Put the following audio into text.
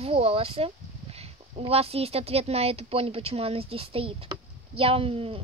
Волосы. У вас есть ответ на эту пони, почему она здесь стоит. Я вам